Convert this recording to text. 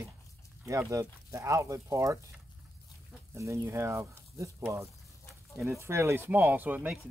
You have the outlet part, and then you have this plug, and it's fairly small, so it makes it